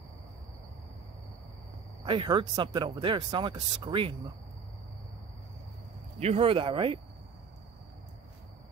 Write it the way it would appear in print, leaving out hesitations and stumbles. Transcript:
I heard something over there. It sounded like a scream. You heard that, right?